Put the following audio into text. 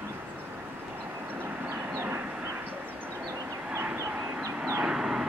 (no speech)